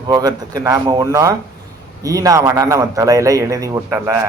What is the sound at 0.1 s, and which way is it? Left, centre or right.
A man's voice, centre.